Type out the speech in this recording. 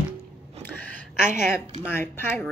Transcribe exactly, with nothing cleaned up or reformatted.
I have my Pyrex.